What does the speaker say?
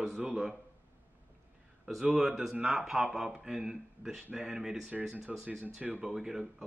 Azula. Azula does not pop up in the animated series until season 2, but we get a